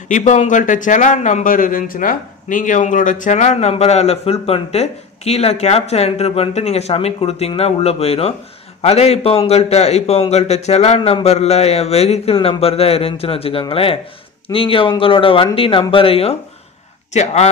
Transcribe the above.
இப்போ உங்கள்கிட்ட செலான் நம்பர் இருந்துச்சுன்னா நீங்கள் உங்களோட செலான் நம்பரை அதில் ஃபில் பண்ணிட்டு கீழே கேப்சா என்ட்ரு பண்ணிட்டு நீங்கள் சப்மிட் கொடுத்தீங்கன்னா உள்ளே போயிடும். அதே இப்போ உங்கள்கிட்ட செலான் நம்பரில் வெஹிக்கிள் நம்பர் தான் இருந்துச்சுன்னு வச்சுக்கோங்களேன், நீங்கள் உங்களோட வண்டி நம்பரையும்